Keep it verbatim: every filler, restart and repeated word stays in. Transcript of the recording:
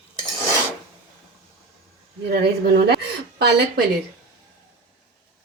जिरा rice बनवला, पालक पनीर.